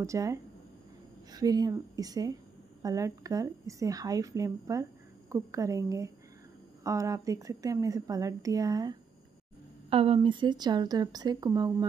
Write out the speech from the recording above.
हो जाए, फिर हम इसे पलट कर इसे हाई फ्लेम पर कुक करेंगे। और आप देख सकते हैं हमने इसे पलट दिया है। अब हम इसे चारों तरफ से घुमा घुमा।